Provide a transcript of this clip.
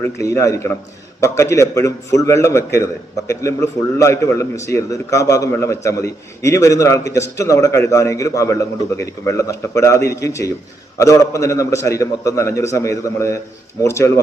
Clean ആയിരിക്കണം. ബക്കറ്റിൽ എപ്പോഴും ഫുൾ വെള്ളം വെക്കരുത്. ബക്കറ്റിൽ നമ്മൾ ഫുള്ളായിട്ട് വെള്ളം യൂസ് ചെയ്യരുത്. ഒരു കാ ഭാഗം വെള്ളം വെച്ചാൽ മതി. ഇനി വരുന്ന ഒരാൾക്ക് ജസ്റ്റ് ഒന്ന് അവിടെ കഴുകാനെങ്കിലും ആ വെള്ളം കൊണ്ട് ഉപകരിക്കും. വെള്ളം നഷ്ടപ്പെടാതിരിക്കുകയും ചെയ്യും. അതോടൊപ്പം തന്നെ നമ്മുടെ ശരീരം മൊത്തം നനഞ്ഞൊരു സമയത്ത് നമ്മൾ മൂർച്ചകൾ.